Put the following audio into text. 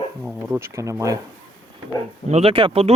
Ну, ручки немає. Ну таке, подушка.